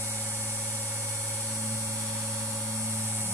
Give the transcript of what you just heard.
(no speech)